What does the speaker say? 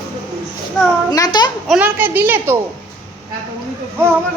না তো, ওনাকে দিলে তো। ও আমার।